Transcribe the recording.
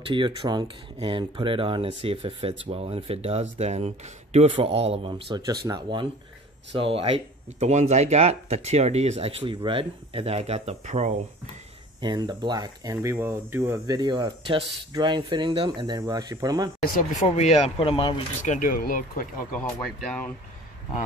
To your trunk and put it on and see if it fits well, and if it does, then do it for all of them, so just not one. So the ones I got, the TRD is actually red, and then I got the Pro in the black, and we will do a video of test drying fitting them, and then we'll actually put them on. So before we put them on, we're just gonna do a little quick alcohol wipe down.